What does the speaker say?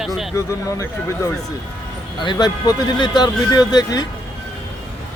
গরিবদের জন্য অনেক সুবিধা হয়েছে। আমি ভাই প্রতিদিনই তার ভিডিও দেখি।